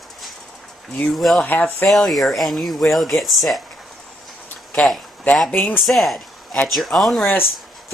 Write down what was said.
You will have failure and you will get sick. Okay, that being said, at your own risk,